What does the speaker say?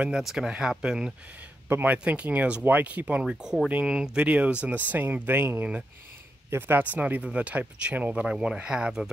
When that's going to happen. But my thinking is, why keep on recording videos in the same vein if that's not even the type of channel that I want to have?